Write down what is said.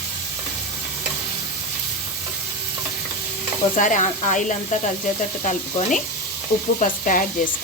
ఒకసారి ఆయిల్ అంతా కలిసేటట్టు కలుపుకొని ఉప్పు పసుపు యాడ్ చేసుకో.